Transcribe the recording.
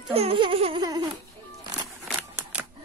Tumbuh.